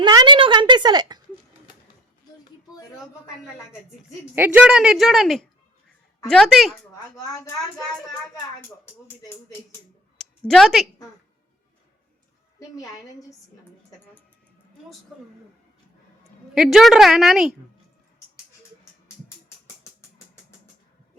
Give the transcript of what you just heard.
నాని, నువ్వు కనిపిస్తలే. ఇటు చూడండి, ఇటు చూడండి. జ్యోతి, జ్యోతి. నేను మీ ఆయనని చూస్తున్నాను సరే. ఇటు చూడురా నాని.